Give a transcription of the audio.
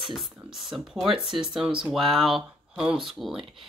Support systems while homeschooling.